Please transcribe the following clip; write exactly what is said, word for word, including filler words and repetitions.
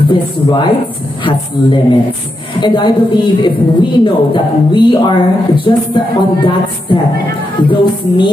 This rights has limits. And I believe if we know that we are just on that step, those